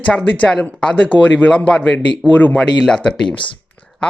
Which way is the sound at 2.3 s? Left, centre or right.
Left.